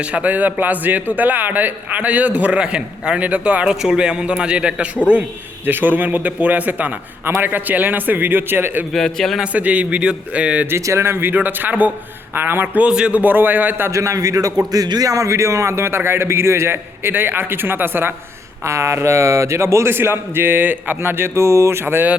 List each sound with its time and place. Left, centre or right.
0.0 s a man's voice: centre
5.6 s a man's voice: right
8.9 s a man's voice: centre
9.4 s a man's voice: centre
10.7 s a man's voice: right
13.9 s a man's voice: right
18.6 s a man's voice: right